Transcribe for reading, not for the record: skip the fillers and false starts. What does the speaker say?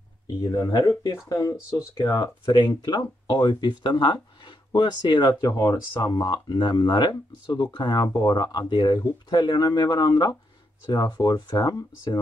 I den här uppgiften så ska jag förenkla A-uppgiften här. Och jag ser att jag har samma nämnare, så då kan jag bara addera ihop täljarna med varandra. Så jag får 5, sen.